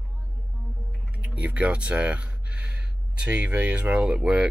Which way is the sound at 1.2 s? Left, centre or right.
Right.